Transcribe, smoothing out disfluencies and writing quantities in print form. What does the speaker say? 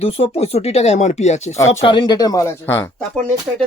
265 টাকা এমআরপি আছে, সব কারেন্ট রেটের মাল আছে। তারপর নেক্সট আইটেম।